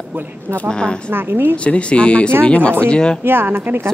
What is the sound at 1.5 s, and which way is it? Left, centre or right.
Speech, left.